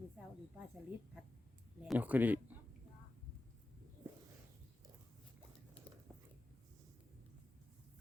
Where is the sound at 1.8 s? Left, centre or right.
Centre.